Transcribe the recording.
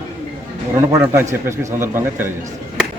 రుణపడి ఉంటామని చెప్పేసి ఈ సందర్భంగా తెలియజేస్తాం.